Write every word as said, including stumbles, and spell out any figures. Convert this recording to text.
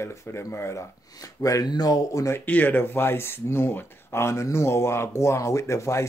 For the murder. Well, now you hear the voice note and you know what go on with the voice.